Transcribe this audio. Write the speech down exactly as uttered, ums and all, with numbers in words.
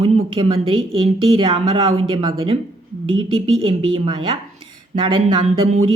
മുൻ മുഖ്യമന്ത്രി N T രാമറാവുവിന്റെ മകനും D T P M പിയുമായ നടൻ നന്ദമൂരി.